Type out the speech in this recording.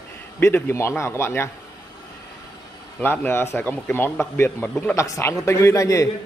biết được những món nào các bạn nhá. Lát nữa sẽ có một cái món đặc biệt mà đúng là đặc sản của Tây Nguyên anh nhỉ.